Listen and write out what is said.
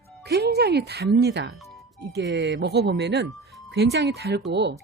굉장히 답니다. 이게 먹어보면은 굉장히 달고.